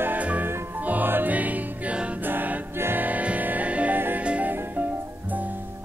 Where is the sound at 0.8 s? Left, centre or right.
Right.